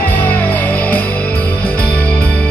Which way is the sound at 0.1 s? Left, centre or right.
Left.